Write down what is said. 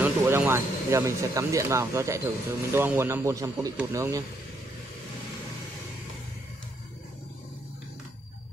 Nó tụ ra ngoài. Bây giờ mình sẽ cắm điện vào cho chạy thử, rồi mình đo nguồn 5V xem có bị tụt nữa không nhé.